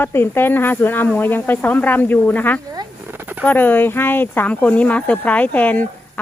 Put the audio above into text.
ตื่นเต้นนะคะส่วนอาหมวยยังไปซ้อมรำอยู่นะคะ ก็เลยให้สามคนนี้มาเซอร์ไพรส์แทน